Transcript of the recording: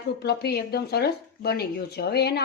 આપણું ફ્લફી એકદમ સરસ બની ગયું છે. હવે એના